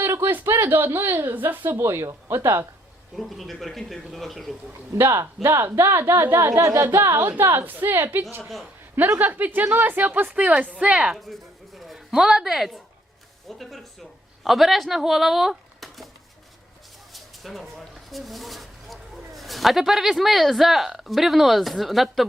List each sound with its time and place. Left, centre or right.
0.2 s speech: right
3.2 s speech: centre
4.9 s speech: right
6.6 s a woman's voice: right; by 11.2 s centre
11.3 s a sound: centre
13.5 s speech: centre
17.1 s speech: centre